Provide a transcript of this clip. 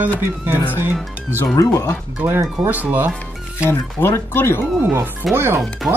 The people can see. Zorua. Galarian Corsola. And an Oricorio. Ooh, a foil.